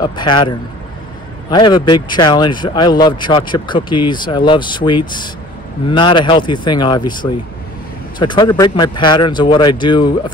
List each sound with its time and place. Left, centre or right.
0.0 s speech: centre